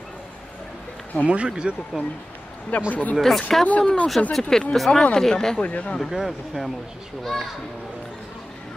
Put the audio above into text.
А мужик где-то там Да, может, тут расслабляется. Да кому он нужен теперь, А вон он там посмотри, да. ходит. The guy of the family is just relaxing over there.